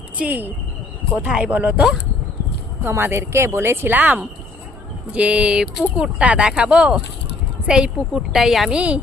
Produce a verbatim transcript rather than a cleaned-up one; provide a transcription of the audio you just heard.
যাচ্ছি কোথায় বলো তো? তোমাদেরকে বলেছিলাম যে পুকুরটা দেখাবো, সেই পুকুরটাই আমি।